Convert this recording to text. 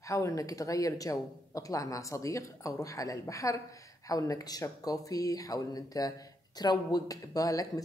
حاول انك تغير جو، اطلع مع صديق أو روح على البحر، حاول انك تشرب كوفي، حاول ان انت تروق بالك.